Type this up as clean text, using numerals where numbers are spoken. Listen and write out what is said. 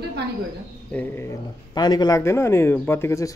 ए ल, पानीको लाग्दैन अनि बत्तीको चाहिँ।